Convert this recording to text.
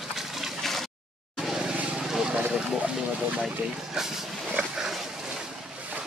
ទៅបាយរត់បុកអត់ទៅបាយទេ។